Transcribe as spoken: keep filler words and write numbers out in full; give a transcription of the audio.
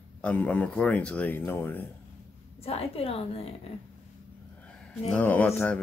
I'm I'm recording so they know what it is. Type it on there. No, I'm not typing.